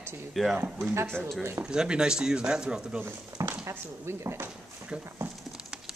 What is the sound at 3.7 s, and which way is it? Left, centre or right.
Speech, right.